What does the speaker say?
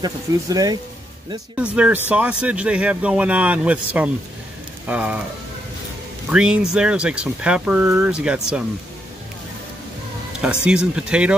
Different foods today. This is their sausage they have going on with some greens there. Looks like some peppers. You got some seasoned potato.